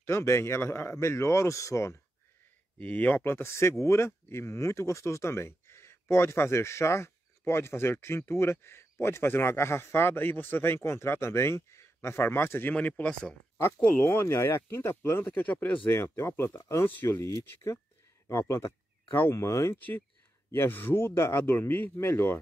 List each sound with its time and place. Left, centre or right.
0.0 s speech: left
2.8 s speech: left
12.7 s speech: left
14.0 s a man's voice: left
15.9 s speech: left
16.8 s a man's voice: left
17.2 s speech: left
20.5 s a man's voice: left
21.9 s speech: left